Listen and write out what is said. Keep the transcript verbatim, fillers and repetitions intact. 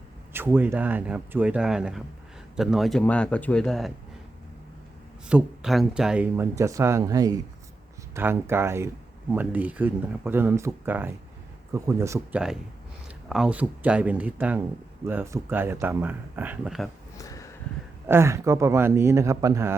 ช่วยได้นะครับ ช่วยได้นะครับ จะน้อยจะมากก็ช่วยได้ สุขทางใจมันจะสร้างให้ ทางกายมันดีขึ้นนะครับ เพราะฉะนั้นสุขกาย ก็ควรจะสุขใจ เอาสุขใจเป็นที่ตั้งแล้วสุขกายจะตามมาอ่ะนะครับ อ่ะก็ประมาณนี้นะครับปัญหา